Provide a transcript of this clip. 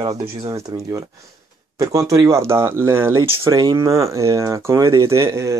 Era decisamente migliore. Per quanto riguarda l'H-frame, come vedete,